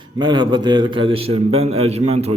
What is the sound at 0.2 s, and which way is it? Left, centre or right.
A man's voice, centre.